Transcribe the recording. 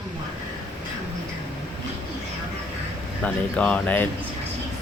ตอนนี้ก็ได้